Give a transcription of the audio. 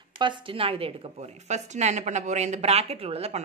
First நான் இதை எடுக்க போகிறேன். ஃபர்ஸ்ட் நான் என்ன பண்ண போகிறேன்? இந்த ப்ராக்கெட்டில் உள்ளதை பண்ண.